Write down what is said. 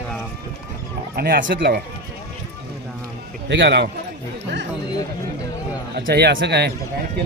आणि असंच लावा. हे घ्या, लावा. अच्छा, हे असं काय?